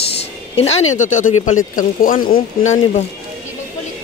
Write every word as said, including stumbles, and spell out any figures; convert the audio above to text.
Inaani to to gipalit kang kuan oh, inani ba?